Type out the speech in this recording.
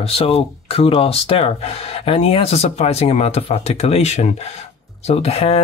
So kudos there. And he has a surprising amount of articulation. So the